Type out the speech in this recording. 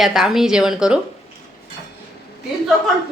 आता आम्ही जेवण करू. तीन चौकोन.